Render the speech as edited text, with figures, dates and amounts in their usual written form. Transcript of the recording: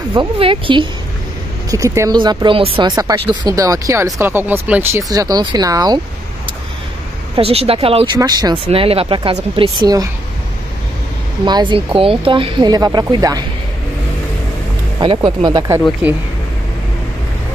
Vamos ver aqui o que que temos na promoção. Essa parte do fundão aqui, ó, eles colocam algumas plantinhas que já estão no final. Pra gente dar aquela última chance, né? Levar pra casa com um precinho mais em conta e levar pra cuidar. Olha quanto mandacaru aqui.